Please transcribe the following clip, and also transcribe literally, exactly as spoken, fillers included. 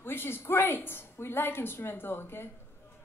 Which is great! We like instrumental, okay?